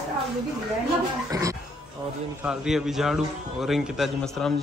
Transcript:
और ये निकाल रही है अभी झाड़ू और अंकिता जी मस्तराम जी।